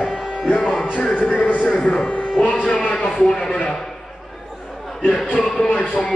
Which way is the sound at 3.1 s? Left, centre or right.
Centre.